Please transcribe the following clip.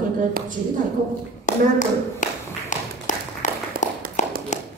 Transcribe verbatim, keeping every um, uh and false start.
嘅主題曲《Memory》。